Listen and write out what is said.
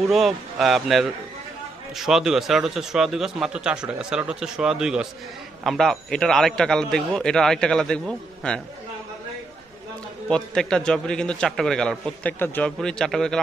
পুরো আপনার 2.25 গজ, স্যালাড হচ্ছে 2.25 গজ, মাত্র 400 টাকা। স্যালাড হচ্ছে 2.25 গজ। আমরা এটার আরেকটা কালার দেখবো, এটার আরেকটা কালার দেখবো। হ্যাঁ, প্রত্যেকটা জয়পুরি কিন্তু চারটা করে কালার, প্রত্যেকটা জয়পুরি চারটা করে কালার।